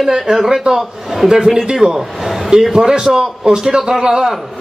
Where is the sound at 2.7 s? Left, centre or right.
Right.